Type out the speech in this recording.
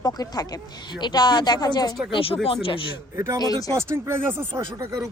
Pocket থাকে। এটা দেখা যায় 350। এটা আমাদের কস্টিং প্রাইস আছে 600 টাকার।